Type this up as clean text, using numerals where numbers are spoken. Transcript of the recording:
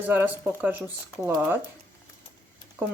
Зараз покажу склад.